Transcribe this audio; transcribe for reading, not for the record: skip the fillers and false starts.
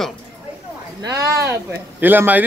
No, pues. Y la mayoría.